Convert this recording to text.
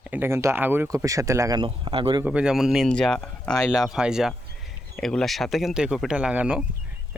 এটা কিন্তু আগরি কপির সাথে লাগানো। আগরি কপি যেমন নিনজা, আইলা, ফাইজা, এগুলার সাথে কিন্তু এই কপিটা লাগানো।